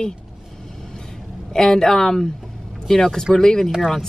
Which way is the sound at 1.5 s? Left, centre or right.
Centre.